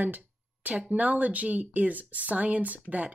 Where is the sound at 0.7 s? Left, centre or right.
Right.